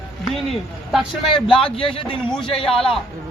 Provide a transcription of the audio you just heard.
దీన్ని తక్షణమే బ్లాక్ చేసి దీన్ని మూసేయాలా.